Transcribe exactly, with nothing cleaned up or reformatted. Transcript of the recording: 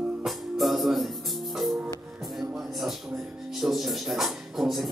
バースワンね。目の前に差し込める一筋の光、この世界。